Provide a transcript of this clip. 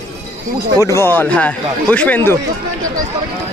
Football, হ্যাঁ, পুষ্পেন্দু।